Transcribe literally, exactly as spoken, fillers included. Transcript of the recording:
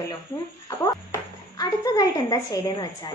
അപ്പോൾ അടുത്തതായിട്ട് എന്താ ചെയ്തതെന്ന് വെച്ചാൽ.